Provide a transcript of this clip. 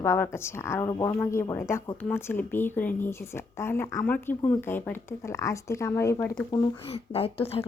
বাবার কাছে। আর ওর বড়মা গিয়ে বলে, দেখো তোমার ছেলে বিয়ে করে নিয়ে এসেছে, তাহলে আমার কি ভূমিকা এই বাড়িতে? তাহলে আজ থেকে আমার এই বাড়িতে কোনো দায়িত্ব থাকলো।